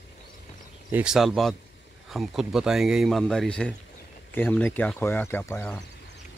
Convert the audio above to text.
एक साल बाद हम खुद बताएंगे ईमानदारी से कि हमने क्या खोया, क्या पाया।